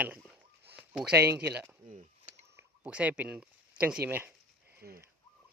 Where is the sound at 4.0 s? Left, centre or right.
Right.